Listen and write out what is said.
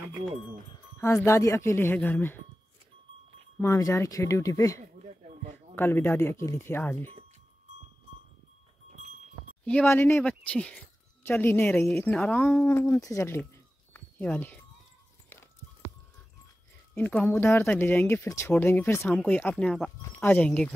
आज दादी अकेली है घर में, माँ बेचारे खेत ड्यूटी पे। कल भी दादी अकेली थी, आज भी। ये वाली नहीं बच्ची चल ही नहीं रही है, इतने आराम से चल रही है ये वाली। इनको हम उधर तक ले जाएंगे, फिर छोड़ देंगे, फिर शाम को ये अपने आप आ जाएंगे घर।